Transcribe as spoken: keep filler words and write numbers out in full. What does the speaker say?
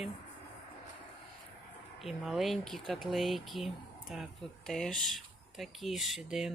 І маленькі котлейки. Так, тут теж такі ж іде.